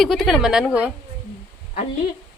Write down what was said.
ಗೊತ್ತು ಕಣಮ್ಮ ನನಗೂ. ಅಲ್ಲಿ.